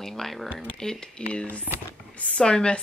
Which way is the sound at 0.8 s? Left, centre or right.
Left.